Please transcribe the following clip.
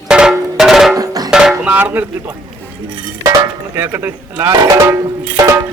ഒന്ന് ആർന്നെടുത്തിട്ടോ, ഒന്ന് കേക്കട്ടെ എല്ലാവരും.